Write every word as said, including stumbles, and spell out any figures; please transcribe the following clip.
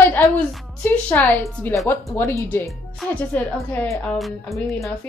I, I was too shy to be like, what, what are you doing? So I just said, okay, um, I'm really not feeling.